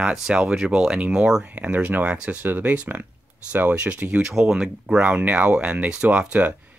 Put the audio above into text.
Not salvageable anymore, and there's no access to the basement. So it's just a huge hole in the ground now, and they still have to.